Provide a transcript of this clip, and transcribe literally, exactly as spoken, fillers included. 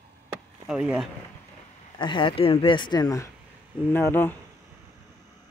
Oh yeah, I had to invest in another.